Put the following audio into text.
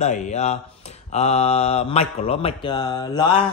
Đẩy mạch của nó, mạch LA.